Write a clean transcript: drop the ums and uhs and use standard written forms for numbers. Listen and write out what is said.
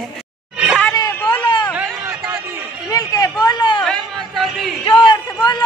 सारे बोलो, मिलके बोलो, जोर से बोलो।